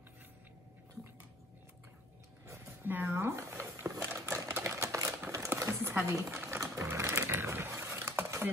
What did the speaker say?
Now, this is heavy.